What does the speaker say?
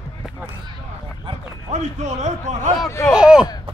Oh!